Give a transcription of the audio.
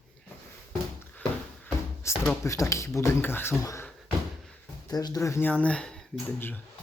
Stropy w takich budynkach są też drewniane. Widać, że